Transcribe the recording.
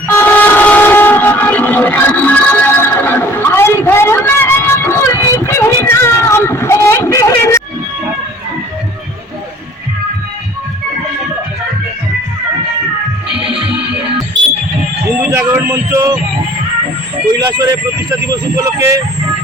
हर घर में एक ही नाम, एक ही। হিন্দু জাগরণ মঞ্চ কৈলাসহরে প্রতিষ্ঠা দিবস উপলক্ষে।